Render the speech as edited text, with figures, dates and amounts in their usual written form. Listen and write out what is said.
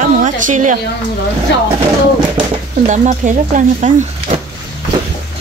Mua chi liền. Đó mà thế rất là như vậy.